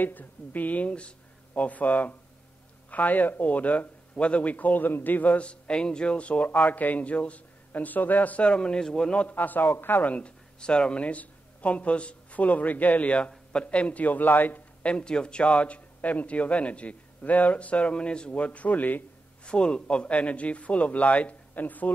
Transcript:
Beings of a higher order, whether we call them devas, angels, or archangels. And so their ceremonies were not as our current ceremonies, pompous, full of regalia, but empty of light, empty of charge, empty of energy. Their ceremonies were truly full of energy, full of light, and full